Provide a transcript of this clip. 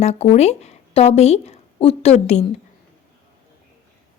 করে তবেই উত্তর দিন।